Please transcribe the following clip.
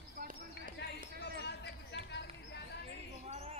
अच्छा, इसको बाल से गुस्सा कर ली ज्यादा नहीं।